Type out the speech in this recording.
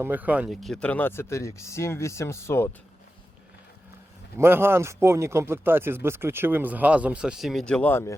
Механіки, 13 рік, 7800. Меган в повній комплектації з безключовим, з газом, со всіми ділами.